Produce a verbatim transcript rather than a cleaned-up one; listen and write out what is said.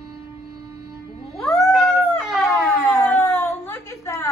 What? Oh, look at that.